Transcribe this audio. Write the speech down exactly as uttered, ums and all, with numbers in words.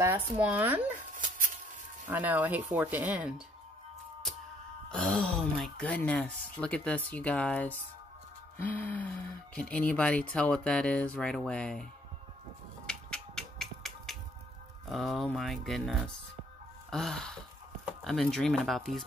Last one. I know, I hate for it to end. Oh my goodness. Look at this, you guys. Can anybody tell what that is right away? Oh my goodness. Ugh. I've been dreaming about these.